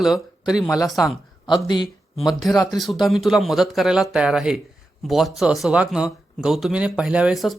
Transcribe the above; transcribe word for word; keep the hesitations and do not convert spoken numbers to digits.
तरी मला सांग, अगदी मध्यरात्रीसुद्धा मी तुला मदत करायला तयार आहे. बॉसचं असं वागणं गौतमीने पहिल्या वेळेसच.